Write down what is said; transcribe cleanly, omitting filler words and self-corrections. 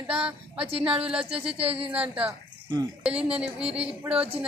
మా చిన్న అడవులు వచ్చేసి చేసిందంట. వెళ్ళిందని ఇప్పుడు వచ్చింది.